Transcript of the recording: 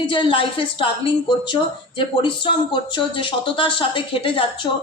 নিজের লাইফে স্ট্রাগলিং করছো, যে পরিশ্রম করছো, যে সততার সাথে খেটে যাচ্ছ।